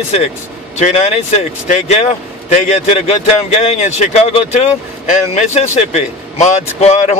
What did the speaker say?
396. Take care. Take it to the Good Time Gang in Chicago too and Mississippi. Mod Squad.